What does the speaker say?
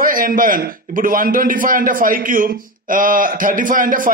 N by 1. ఇప్పుడు 125 అంటే 5 cube, 35 అంటే.